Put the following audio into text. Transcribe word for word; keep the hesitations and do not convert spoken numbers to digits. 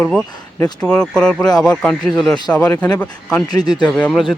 করব। নেক্সট করার পরে আবার কান্ট্রি চলে আসছে, আবার এখানে কান্ট্রি দিতে হবে। আমরা যেহেতু।